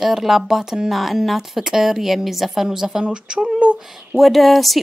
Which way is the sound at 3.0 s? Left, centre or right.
Centre.